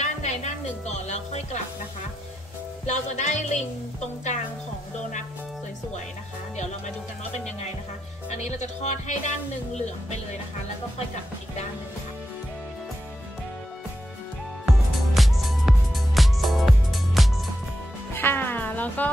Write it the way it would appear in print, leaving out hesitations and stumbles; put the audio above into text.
ด้านใดด้านหนึ่งก่อนแล้วค่อยกลับนะคะ เราจะได้ริงตรงกลางของโดนัทสวยๆนะคะ เดี๋ยวเรามาดูกันว่าเป็นยังไงนะคะ อันนี้เราจะทอดให้ด้านหนึ่งเหลืองไปเลยนะคะ แล้วก็ค่อยกลับอีกด้านหนึ่งค่ะ ค่ะ แล้วก็